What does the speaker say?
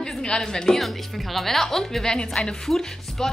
Wir sind gerade in Berlin und ich bin Caramella und wir werden jetzt eine Food Spot